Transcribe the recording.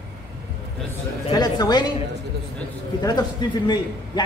3 ثواني في 63%. يعني.